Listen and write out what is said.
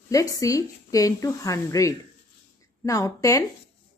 Let's see 10 to 100. Now 10.